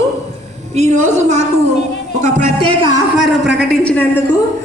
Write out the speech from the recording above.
ఈరోజు మాకు ఒక ప్రత్యేక ఆఫర్ ప్రకటించినందుకు.